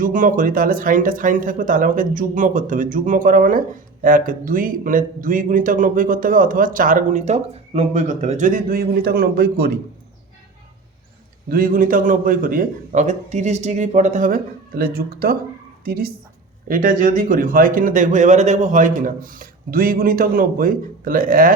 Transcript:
যুগ্ম করি তাহলে সাইনটা সাইন থাকবে, তাহলে আমাকে যুগ্ম করতে হবে। যুগ্ম করা মানে 1 2, মানে 2 গুণিতক 90 করতে হবে অথবা 4 গুণিতক 90 করতে হবে। যদি 2 গুণিতক 90 করি, 2 গুণিতক 90 করি আমাকে 30 ডিগ্রি পড়াতে হবে, তাহলে যুক্ত 30। এটা যদি করি হয় কিনা দেখবো, এবারে দেখবো হয় কিনা। 2 গুণিতক 90 তাহলে 1।